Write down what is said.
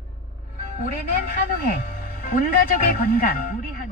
올해는 한우해. 온 가족의 건강, 우리 한우.